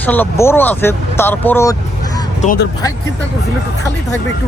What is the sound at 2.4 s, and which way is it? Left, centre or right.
Speech, left.